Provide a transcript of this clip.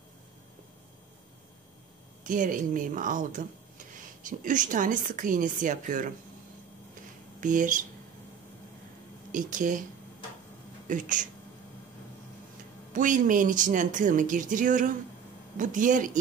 Diğer ilmeğimi aldım. Şimdi 3 tane sık iğnesi yapıyorum. 1, 2, 3. Bu ilmeğin içinden tığımı girdiriyorum. Bu diğer